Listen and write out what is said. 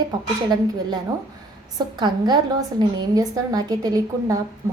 పప్పు చేయడానికి వెళ్ళాను. సో కంగారులో అసలు నేను ఏం చేస్తానో నాకే తెలియకుండా.